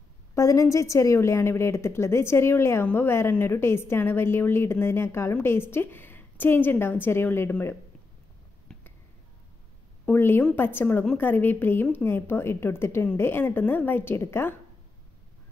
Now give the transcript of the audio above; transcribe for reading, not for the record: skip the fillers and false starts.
15 ചെറിയ ഉള്ളിയാണ് ഇവിടെ എടുത്തിട്ടുള്ളത്. ചെറിയ ഉള്ളിയാകുമ്പോൾ വേറെ തന്നെ ഒരു ടേസ്റ്റാണ്. വലിയ ഉള്ളി ഇടുന്നതിനേക്കാളും ടേസ്റ്റ് ചേഞ്ച് ഉണ്ടാവും ചെറിയ ഉള്ളി ഇടുമ്പോഴും. ഉള്ളിയും പച്ചമുളകും കറിവേപ്പിലയും ഞാൻ ഇപ്പോൾ ഇട്ടുകൊടുത്തിട്ടുണ്ട്. എന്നിട്ടൊന്ന് വഴറ്റിയെടുക്കുക.